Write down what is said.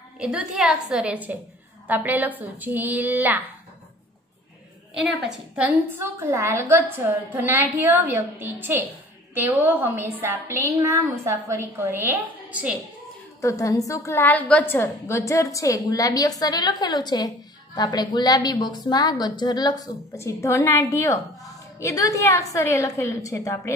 એ દુધિયા અક્ષરે છે, તો આપણે લખશું જિલ્લા. એના પછી ધનસુખલાલ ગજ્જર ધનાઢ્ય વ્યક્તિ છે. તેઓ હંમેશા પ્લેનમાં મુસાફરી કરે છે. તો ધનસુખલાલ ગજ્જર, ગજ્જર છે ગુલાબી અક્ષરે લખેલું છે, તો આપણે ગુલાબી બોક્સમાં ગજ્જર લખશું. પછી ધનાઢ્ય એ દુધિયા અક્ષરે લખેલું છે, તો આપણે